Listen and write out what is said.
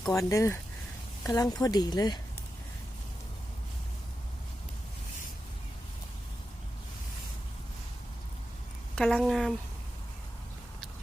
ก่อนเด้อ กำลังพอดีเลย กำลังงาม